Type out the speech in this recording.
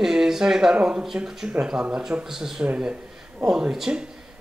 Sayılar oldukça küçük rakamlar, çok kısa süreli olduğu için.